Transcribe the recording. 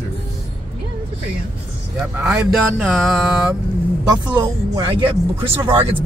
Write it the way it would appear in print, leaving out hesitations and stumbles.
Yeah, those are pretty good. Yep, I've done buffalo. Where I get Christopher Varr gets.